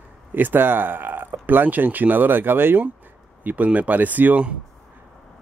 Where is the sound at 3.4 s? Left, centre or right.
Right.